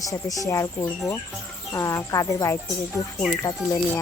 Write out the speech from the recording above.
সাথে শেয়ার করব কাদের বাড়ি থেকে গিয়ে ফুলটা তুলে নিয়ে।